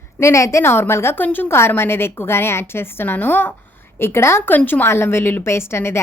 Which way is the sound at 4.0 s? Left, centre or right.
Left.